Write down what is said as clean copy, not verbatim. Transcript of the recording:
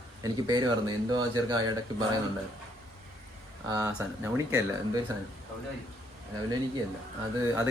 എനിക്ക് പേര് പറഞ്ഞു, എന്തോ ആ ചെറുക്കൻ ഇടയ്ക്ക് പറയുന്നുണ്ടായിരുന്നു. ആ സാധനം നവണിക്കല്ല, എന്തോ ഒരു സാധനം, ലവലോനിക്കല്ല, അത്.